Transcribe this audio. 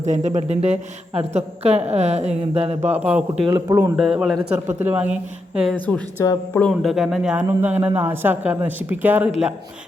എന്റെ ബെഡിന്റെ അടുത്തൊക്കെ എന്താണ് പാവക്കുട്ടികൾ ഇപ്പോഴും ഉണ്ട്. വളരെ ചെറുപ്പത്തിൽ വാങ്ങി സൂക്ഷിച്ച ഇപ്പോഴും ഉണ്ട്. കാരണം ഞാനൊന്നും അങ്ങനെ നാശമാക്കാറ് നശിപ്പിക്കാറില്ല.